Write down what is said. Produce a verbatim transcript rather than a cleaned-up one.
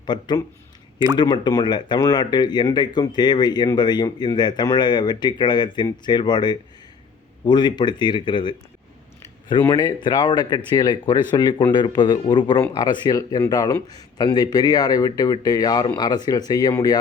பற்றும் இன்று மட்டுமல்ல, தமிழ்நாட்டில் என்றைக்கும் தேவை என்பதையும் இந்த தமிழக வெற்றிக் கழகத்தின் செயல்பாடு உறுதிப்படுத்தி இருக்கிறது. வெறுமனே திராவிட கட்சிகளை குறை சொல்லிக் கொண்டிருப்பது ஒருபுறம் அரசியல் என்றாலும், தந்தை பெரியாரை விட்டுவிட்டு யாரும் அரசியல் செய்ய முடியாது.